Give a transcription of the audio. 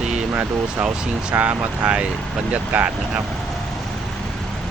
มาดูเสาชิงช้ามาถ่ายบรรยากาศนะครับ